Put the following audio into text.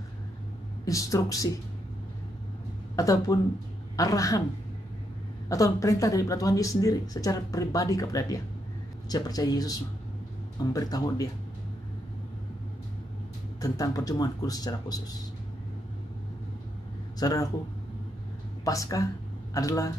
Instruksi ataupun arahan atau perintah daripada Tuhan Yesus sendiri secara pribadi kepada dia. Saya percaya Yesus memberitahu dia tentang perjamuan kudus secara khusus. Saudaraku, Paskah adalah